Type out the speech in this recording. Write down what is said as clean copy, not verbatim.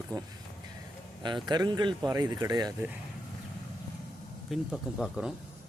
இருக்கும். கருங்கல் பாறை இது கிடையாது. பின்பக்கம் பார்க்குறோம்.